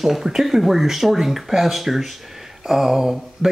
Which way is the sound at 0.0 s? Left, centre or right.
Centre.